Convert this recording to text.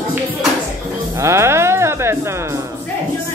Ai, Robertão.